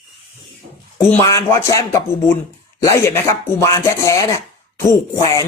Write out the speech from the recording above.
กุมารพ่อแช่มกับปู่บุญ แล้วเห็นไหมครับ กุมารแท้ๆเนี่ยถูกแขวน